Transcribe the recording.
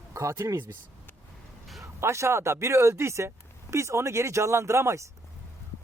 Katil miyiz biz? Aşağıda biri öldüyse biz onu geri canlandıramayız.